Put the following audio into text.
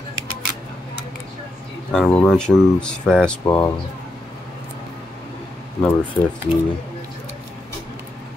Honorable mentions, fastball, number 50.